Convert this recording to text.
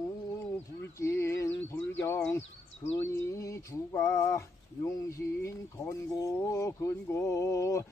불진 불경 근이 주가 용신 건고 근고.